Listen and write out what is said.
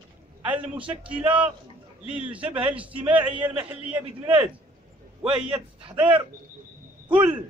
المشكلة للجبهة الاجتماعية المحلية بدمنات، وهي تستحضر كل.